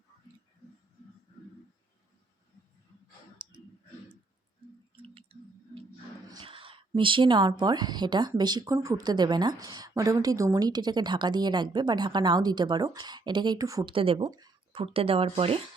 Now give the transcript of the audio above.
মিশিয়ে নেওয়ার পর এটা বেশিক্ষণ ফুটতে দেবে না, মোটামুটি 2 মিনিট এটাকে ঢাকা দিয়ে রাখবে বা ঢাকা নাও দিতে পারো। এটাকে একটু ফুটতে দেবো। ফুটতে দেওয়ার পরে